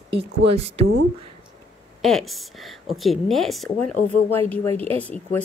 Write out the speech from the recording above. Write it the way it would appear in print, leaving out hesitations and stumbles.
equals to x. Okay, next 1 over y dy dx equals